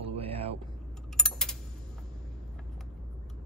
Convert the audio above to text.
All the way out.